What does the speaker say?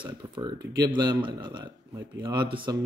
I prefer to give them. I know that might be odd to some of